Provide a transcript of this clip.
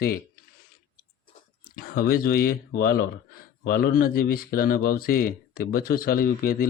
છે. હવે જોઈએ વાલોર. વાલોરના જે 20 કિલોના ભાવ છે તે 240 રૂપિયાથી.